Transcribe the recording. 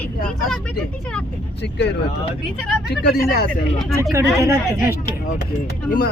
ಅಷ್ಟೇ. ಚಿಕ್ಕ ಇರುವಂತ ಚಿಕ್ಕದಿಂದ ಆಸೆ ಅಲ್ವಾ? ಚಿಕ್ಕ ಟೀಚರ್ ಆಗ್ತೇನೆ ಅಷ್ಟೇ. ಓಕೆ, ನಿಮ್ಮ.